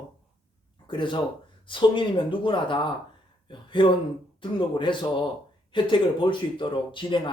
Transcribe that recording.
그래서 성인이면 누구나 다 회원 등록을 해서 혜택을 볼 수 있도록 진행하는.